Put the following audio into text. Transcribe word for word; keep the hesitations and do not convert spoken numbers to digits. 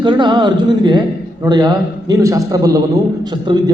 ಕರ್ಣ ಅರ್ಜುನನಿಗೆ, ನೋಡಯ್ಯ, ನೀನು ಶಾಸ್ತ್ರ ಬಲ್ಲವನು, ಶಸ್ತ್ರವಿದ್ಯೆ.